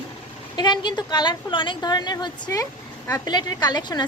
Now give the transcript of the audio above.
এখানে কিন্তু কালারফুল অনেক ধরনের হচ্ছে প্লেটের কালেকশন।